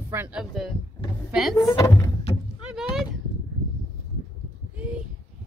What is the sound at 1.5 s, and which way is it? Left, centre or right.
Speech, centre.